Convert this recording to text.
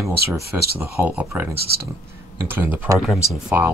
Also refers to the whole operating system, including the programs and files.